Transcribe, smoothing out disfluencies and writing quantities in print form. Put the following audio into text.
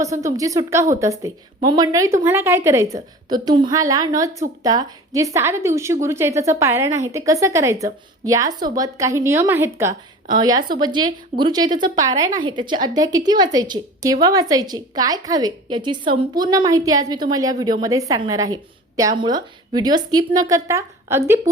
पासून तुमची सुटका होत असते. मग मंडळी, तुम्हाला काय करायचं? तर तुम्हाला न चुकता जे 7 दिवशी गुरुचरित्राचं पारायण आहे ते कसं करायचं, यासोबत काही नियम आहेत का, यासोबत जे गुरुचरित्राचं पारायण आहे त्याचे अध्याय किती वाचायचे, केव्हा वाचायचे, काय खावे, याची संपूर्ण माहिती आज मी तुम्हाला या व्हिडिओमध्ये सांगणार आहे. त्यामुळं व्हिडिओ स्किप न करता अगदी.